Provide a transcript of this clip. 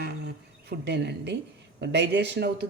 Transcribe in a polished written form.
ఫుడ్డేనండి. Digestion అవుతుంది.